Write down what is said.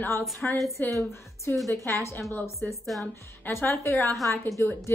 An alternative to the cash envelope system, and I try to figure out how I could do it